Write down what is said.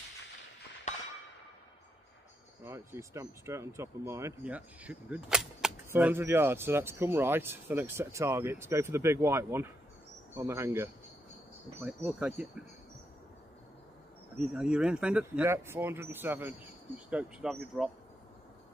Right, so you stamped straight on top of mine. Yeah, shooting good. 400 yards, so that's come right. The next set of targets. Go for the big white one on the hanger. Right, we'll cut it. Have you range found it? Yeah, 407. Your scope should have your drop.